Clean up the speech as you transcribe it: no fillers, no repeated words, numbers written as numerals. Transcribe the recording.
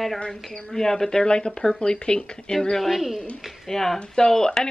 On camera. Yeah, but they're like a purpley pink in real life. Pink. Yeah. So anyway.